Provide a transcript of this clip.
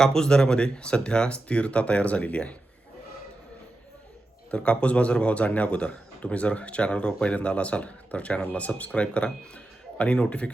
कापूस दरामध्ये सध्या स्थिरता तयार झालेली आहे. तर कापूस बाजारभाव जाणण्या अगोदर तुम्ही जर चॅनलवर पहिल्यांदा आला असाल तर चॅनलला सबस्क्राईब करा आणि नोटिफिकेशन.